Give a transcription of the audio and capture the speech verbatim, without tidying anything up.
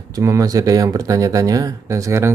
Cuma masih ada yang bertanya-tanya, dan sekarang.